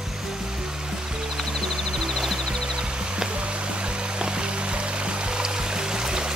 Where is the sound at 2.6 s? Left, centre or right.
Right.